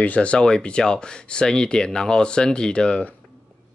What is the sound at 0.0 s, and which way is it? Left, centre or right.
Speech, left.